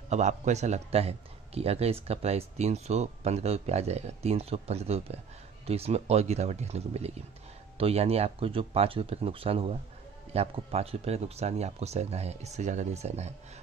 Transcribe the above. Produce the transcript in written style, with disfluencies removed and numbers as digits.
अब आपको ऐसा लगता है कि अगर इसका प्राइस 315 रुपये आ जाएगा, 315 रुपये, तो इसमें और गिरावट देखने को मिलेगी। तो यानी आपको जो 5 रुपये का नुकसान हुआ, ये आपको 5 रुपये का नुकसान ही आपको सहना है, इससे ज़्यादा नहीं सहना है।